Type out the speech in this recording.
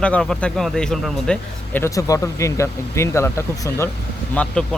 টাকার অফার থাকবে আমাদের এই শোরুমটার মধ্যে। এটা হচ্ছে bottle green, green কালারটা খুব সুন্দর, মাত্র।